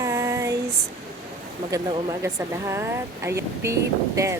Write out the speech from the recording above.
Guys, magandang umaga sa lahat. Ay, P10.